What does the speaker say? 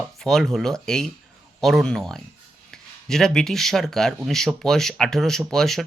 ফল হলো এই অরণ্য আইন, যেটা ব্রিটিশ সরকার 1865।